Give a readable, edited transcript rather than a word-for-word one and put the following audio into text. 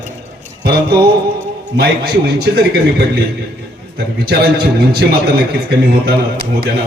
परंतु माईकची उंची जरी कमी पडली तर विचारांची उंची मात्र नक्कीच कमी होऊ देणार.